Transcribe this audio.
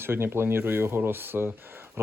Сьогодні планую його.